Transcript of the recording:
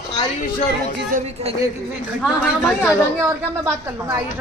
आयुष और रुचि से भी कहेंगे कि हाँ हाँ भाई आ जाएंगे, और क्या मैं बात कर लूंगा आयुष।